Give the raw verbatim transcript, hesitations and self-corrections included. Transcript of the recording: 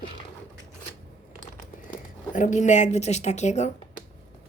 Robimy jakby coś takiego.